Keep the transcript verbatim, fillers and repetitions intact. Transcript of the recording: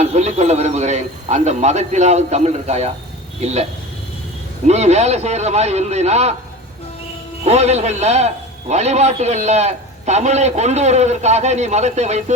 சொல்லிக்கொள்ள விரும்புகிறேன், அந்த மதத்திலாவது தமிழ் இருக்காயா? இல்ல. நீ வேலை செய்யற மாதிரி இருந்தீன்னா கோவில்கள்ல வழிபாட்டுகள்ல தமிழை கொண்டு வருவதற்காக நீ மதத்தை வைத்து.